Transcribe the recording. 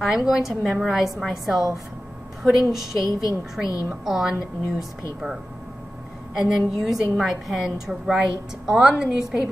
I'm going to memorize myself putting shaving cream on newspaper and then using my pen to write on the newspaper.